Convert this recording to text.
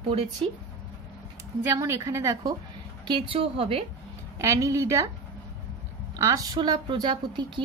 পড়েছি। যেমন এখানে দেখো কেঁচো হবে অ্যানিলিডা, আরশোলা প্রজাপতি কি